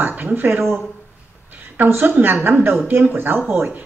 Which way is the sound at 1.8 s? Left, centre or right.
Right.